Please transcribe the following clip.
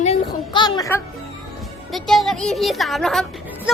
หนึ่งของกล้องนะครับ เดี๋ยวเจอกัน EP 3นะครับ